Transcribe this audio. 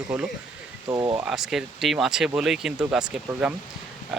হলো। তো আজকের টিম আছে বলেই কিন্তু আজকে প্রোগ্রাম।